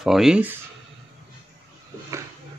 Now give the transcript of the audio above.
Voice.